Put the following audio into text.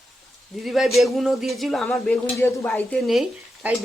দিদিভাই বেগুনও দিয়েছিল, আমার বেগুন যেহেতু বাড়িতে নেই তাই।